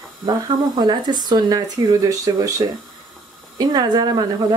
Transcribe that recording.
و همون حالت سنتی رو داشته باشه. این نظر منه. حالا.